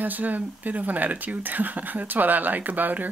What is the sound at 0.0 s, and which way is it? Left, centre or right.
Speech, right.